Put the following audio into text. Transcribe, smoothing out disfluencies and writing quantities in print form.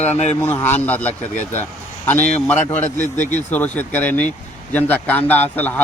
राहणार आहे म्हणून हा अंदाज लक्षात घ्यायचा. आणि मराठवाड्यातले देखील सर्व शेतकऱ्यांनी ज्यांचा कांदा असेल हा.